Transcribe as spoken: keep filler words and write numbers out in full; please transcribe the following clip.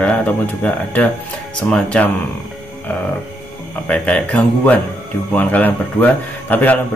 Ataupun juga ada semacam uh, apa ya, kayak gangguan di hubungan kalian berdua, tapi kalian.